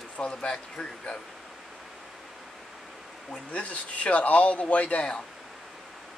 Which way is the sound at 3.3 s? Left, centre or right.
Left.